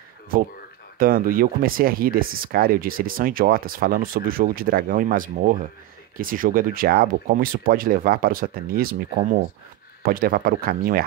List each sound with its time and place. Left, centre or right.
0.9 s speech: right